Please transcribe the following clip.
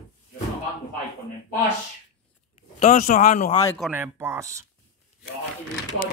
Jossa on Hannu Haikonen pas. Tossa on Hannu Haikonen pas. Johan se nyt.